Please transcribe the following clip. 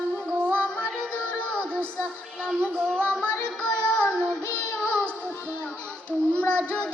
গো আমার দুরুদ সালাম গো আমার কয় নবী মুস্তাফা। তোমরা যদি।